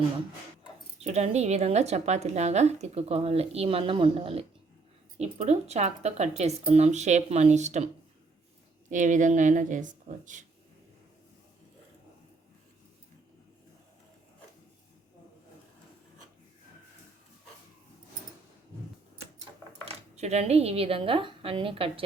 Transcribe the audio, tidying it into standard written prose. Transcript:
చూడండి, ఈ విధంగా చపాతీలాగా తిక్కుకోవాలి. ఈ మందం ఉండాలి. ఇప్పుడు చాక్తో కట్ చేసుకుందాం. షేప్ మన ఇష్టం, ఏ విధంగా అయినా చేసుకోవచ్చు. చూడండి, ఈ విధంగా అన్నీ కట్.